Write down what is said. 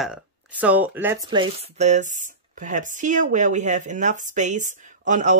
So let's place this perhaps here where we have enough space on our